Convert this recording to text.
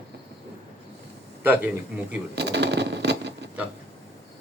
Tak, yani muki buli. Tak.